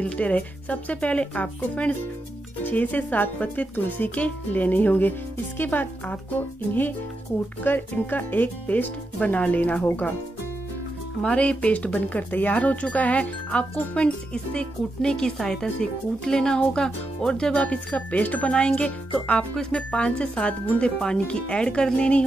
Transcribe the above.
मिलते रहे। सबसे पहले आपको फ्रेंड्स 6 से 7 पत्ते तुलसी के लेने होंगे। इसके बाद आपको इन्हें कूटकर इनका एक पेस्ट बना लेना होगा। हमारा ये पेस्ट बनकर तैयार हो चुका है। आपको फ्रेंड्स इससे कूटने की सहायता से कूट लेना होगा और जब आप इसका पेस्ट बनाएंगे तो आपको इसमें 5 से 7 बूंदे पानी की ऐड कर लेनी।